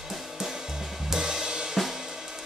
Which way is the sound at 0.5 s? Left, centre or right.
Centre.